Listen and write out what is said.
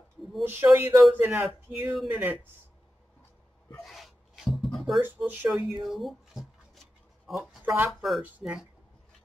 We'll show you those in a few minutes. First, we'll show you, oh, frog first, Nick.